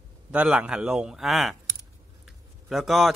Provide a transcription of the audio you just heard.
ด้านหลังหันลง แล้วก็